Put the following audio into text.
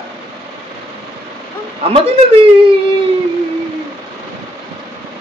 అమ్మ తిన్నది.